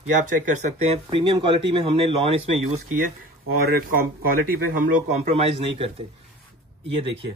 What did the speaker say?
ये आप चेक कर सकते हैं, प्रीमियम क्वालिटी में हमने लॉन इसमें यूज की है और क्वालिटी पे हम लोग कॉम्प्रोमाइज नहीं करते। ये देखिए।